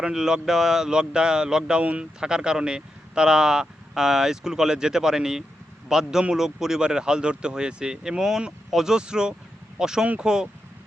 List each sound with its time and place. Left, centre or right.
0.0 s speech: centre